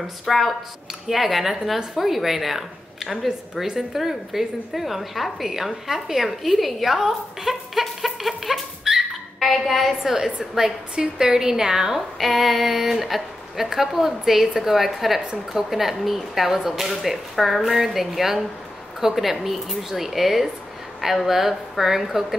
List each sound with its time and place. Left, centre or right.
0.0 s a woman's voice: centre
7.1 s a sound: centre
9.5 s a woman's voice: centre